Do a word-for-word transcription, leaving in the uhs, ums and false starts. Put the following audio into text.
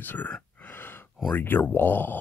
Or, or your wall.